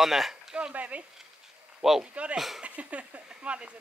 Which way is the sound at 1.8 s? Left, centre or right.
Centre.